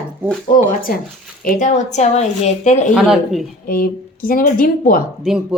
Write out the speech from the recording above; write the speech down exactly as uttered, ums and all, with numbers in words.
ও আচ্ছা, এটা হচ্ছে আবার এই যে তেল, এই আনারকলি। এই কি জানি বলে, ডিম পোয়া। ডিম।